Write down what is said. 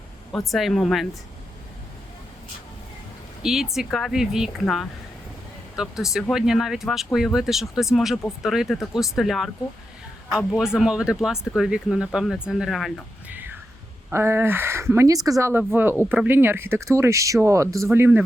Оцей момент. І цікаві вікна. Тобто сьогодні навіть важко уявити, що хтось може повторити таку столярку або замовити пластикові вікна, напевне, це нереально. Мені сказали в управлінні архітектури, що дозволів не